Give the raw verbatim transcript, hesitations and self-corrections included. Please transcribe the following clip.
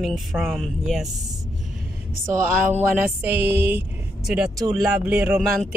From, yes. So I wanna say to the two lovely romantic.